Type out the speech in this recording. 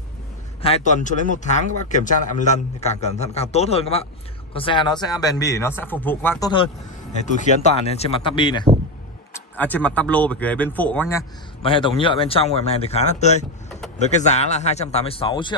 2 tuần cho đến 1 tháng các bác kiểm tra lại một lần thì càng cẩn thận càng tốt hơn các bác. Con xe nó sẽ bền bỉ, nó sẽ phục vụ các bác tốt hơn. Đấy, túi khí an toàn lên trên mặt tắp bi này, trên mặt tắp lô về ghế bên phụ các bác nhá. Và hệ thống nhựa bên trong của em này thì khá là tươi. Với cái giá là 286 triệu.